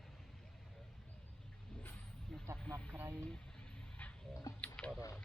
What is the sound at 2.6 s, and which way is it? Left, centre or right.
Speech, centre.